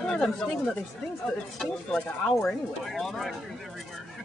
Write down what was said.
Them stinking that it stinks for like an hour anyway.